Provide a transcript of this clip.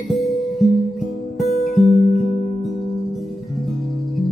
(no speech)